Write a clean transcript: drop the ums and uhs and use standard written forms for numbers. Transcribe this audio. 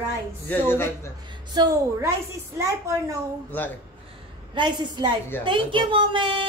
Rice. Yeah, right. So, rice is life or no? Life. Rice is life. Yeah, Thank you, Moment.